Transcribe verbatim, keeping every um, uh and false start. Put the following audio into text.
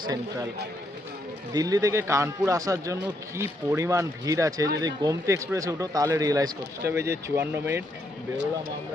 Central. Delhi থেকে কানপুর আসার জন্য কি পরিমাণ ভিড় আছে, যদি গোমতী এক্সপ্রেসে উঠো তাহলে রিয়েলাইজ করতে। বেজে চুয়ান্ন মিনিট বেরোলাম আমরা।